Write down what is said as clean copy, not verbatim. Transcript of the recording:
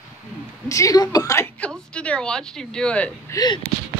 Do you, Michael stood there and watched him do it.